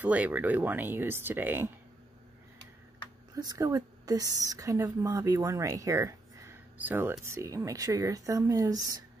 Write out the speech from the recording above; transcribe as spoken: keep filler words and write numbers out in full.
Flavor do we want to use today? Let's go with this kind of mauve one right here. So let's see, make sure your thumb is